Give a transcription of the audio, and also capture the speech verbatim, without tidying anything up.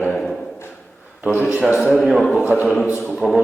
Lewo. To żyć na serio po katolicku, po.